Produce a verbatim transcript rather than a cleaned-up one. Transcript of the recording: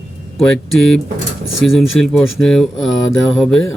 কয়েকটি সৃজনশীল প্রশ্নে দেওয়া হবে।